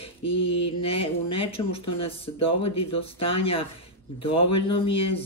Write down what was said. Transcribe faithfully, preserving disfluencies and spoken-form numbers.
i ne, u nečemu što nas dovodi do stanja dovoljno mi je.